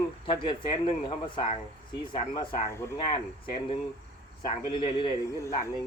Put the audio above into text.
ถ้าเกิด100,000เนี่ยเขามาสร้างสีสันมาสร้างผลงาน100,000สร้างไปเรื่อยๆเรื่อยๆได้เงินล้านหนึ่ง